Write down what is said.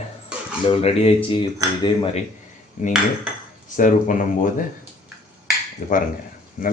Level ready ஆயிடுச்சு. இப்போ இதே மாதிரி நீங்கள் சர்வ் பண்ணும்போது இது பாருங்கள்.